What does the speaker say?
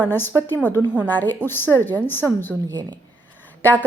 वनस्पतीमधून होणारे उत्सर्जन समजून घेणे. त्या.